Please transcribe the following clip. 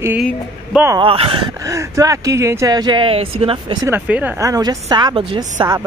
E, bom, ó, tô aqui, gente, hoje é segunda-feira? Ah, não, hoje é sábado.